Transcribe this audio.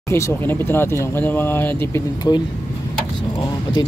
Okay, so kinabit na natin yung kanyang mga independent coil. So pati